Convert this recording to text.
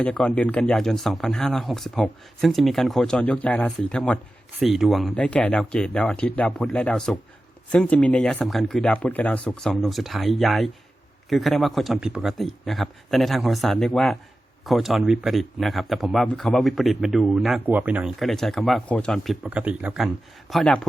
ยากรณ์เดือนกันยายน 2566 ซึ่งจะมีการโคจรยกย้ายราศีทั้งหมด 4 ดวง ได้แก่ดาวเกต ดาวอาทิตย์ ดาวพุธ และดาวศุกร์ ซึ่งจะมีนัยสำคัญคือดาวพุธกับดาวศุกร์2ดวงสุดท้ายย้าย คือเขาเรียกว่าโคจรผิดปกตินะครับ แต่ในทางโหราศาสตร์เรียกว่าโคจรวิปริตนะครับ แต่ผมว่าคำว่าวิปริตมันดูน่ากลัวไปหน่อย ก็เลยใช้คำว่าโคจรผิดปกติแล้วกัน เพราะดาวพุธ